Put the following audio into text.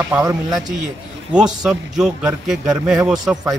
Power मिलना चाहिए, वो सब जो घर के घर में है वो सब फायदा।